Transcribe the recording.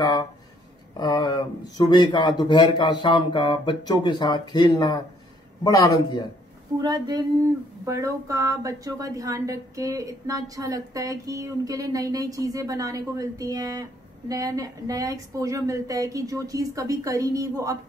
का, सुबह का, दोपहर का, शाम का, बच्चों के साथ खेलना, बड़ा आनंद किया है। पूरा दिन बड़ों का, बच्चों का ध्यान रख के इतना अच्छा लगता है कि उनके लिए नई नई चीज़ें बनाने को मिलती हैं, नया नया एक्सपोजर मिलता है कि जो चीज़ कभी करी नहीं वो अब।